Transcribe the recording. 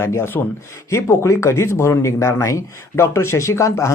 झाली असून ही पोकळी कधीच भरून निघणार नाही. डॉक्टर शशिकांत.